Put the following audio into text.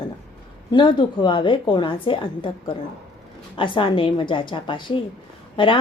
न दुखवावे कोणाचे अंतःकरण, असा नेम ज्याच्यापाशी. राम.